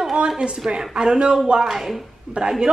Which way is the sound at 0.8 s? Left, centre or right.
Right.